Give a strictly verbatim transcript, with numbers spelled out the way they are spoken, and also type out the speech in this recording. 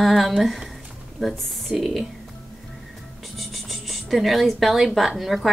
Um, let's see. The Nerlie's belly button requires